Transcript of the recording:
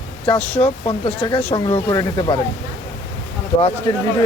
450 টাকায় সংগ্রহ করে নিতে পারেন। তো আজকের ভিডিও।